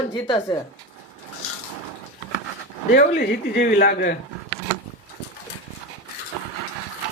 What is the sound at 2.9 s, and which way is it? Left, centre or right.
A man's voice, left.